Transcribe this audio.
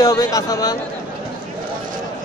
হবে কাঁচামাল।